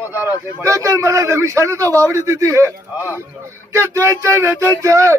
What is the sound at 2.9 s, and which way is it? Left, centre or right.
Speech, right.